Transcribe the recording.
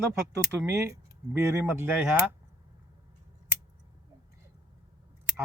फक्त तुम्ही बेरीमधल्या ह्या.